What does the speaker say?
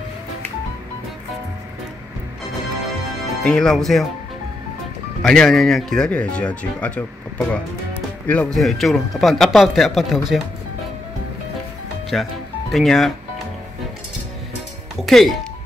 땡이 일로 와보세요. 아니야, 아니야, 아니야. 기다려야지. 아직 아빠가 일로 와보세요. 이쪽으로. 아빠한테 와보세요. 자, 땡이야. 오케이.